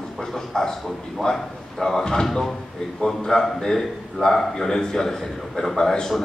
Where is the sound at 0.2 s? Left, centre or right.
Centre.